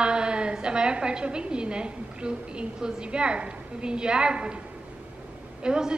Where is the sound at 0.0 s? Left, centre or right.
Right.